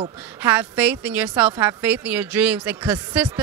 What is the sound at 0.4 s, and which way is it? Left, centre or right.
Speech, centre.